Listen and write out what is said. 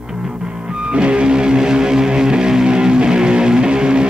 (no speech)